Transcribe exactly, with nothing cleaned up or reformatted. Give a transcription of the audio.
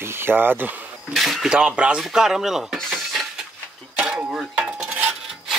Viado. E tá uma brasa do caramba, né, Lama? Tudo calor aqui.